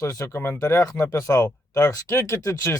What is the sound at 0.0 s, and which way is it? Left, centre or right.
Speech, left.